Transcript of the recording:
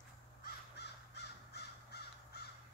(no speech)